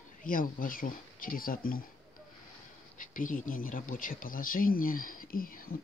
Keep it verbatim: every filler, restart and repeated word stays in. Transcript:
Я ввожу через одну в переднее нерабочее положение и вот.